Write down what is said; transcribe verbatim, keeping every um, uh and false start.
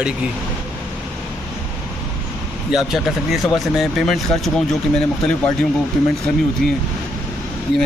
गाड़ी की। ये आप चेक कर सकते हैं। सुबह से मैं पेमेंट्स कर चुका हूँ, जो कि मैंने मुख्तलिफ पार्टियों को पेमेंट्स करनी होती हैं। ये।